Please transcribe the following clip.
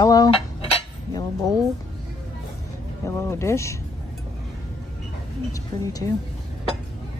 Yellow bowl, yellow dish. That's pretty too.